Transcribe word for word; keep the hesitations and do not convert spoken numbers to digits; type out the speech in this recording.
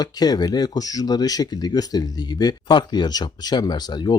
K ve L koşucuları şekilde gösterildiği gibi farklı yarıçaplı çembersel yol.